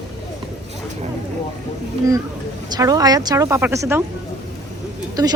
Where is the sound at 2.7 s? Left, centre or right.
Centre.